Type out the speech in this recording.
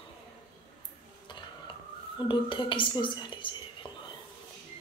Yon doktè ki espesyalize vin wè.